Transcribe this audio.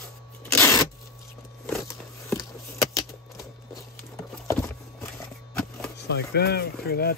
Just like that, throw that